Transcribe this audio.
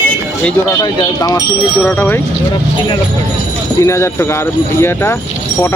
এই জোড়াটা, দামাসিনের জোড়াটা ভাই 3000 টাকা। আর ইয়েটা?